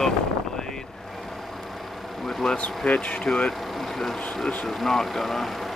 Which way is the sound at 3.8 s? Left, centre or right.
Centre.